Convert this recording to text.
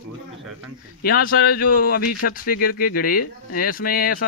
यहाँ सर जो अभी छत से गिर के गिरे, इसमें ऐसा।